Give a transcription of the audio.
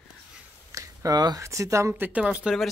Chci tam, teď tam mám 190.